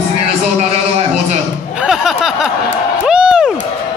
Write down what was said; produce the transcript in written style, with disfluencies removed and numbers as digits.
10年的时候，大家都还活着。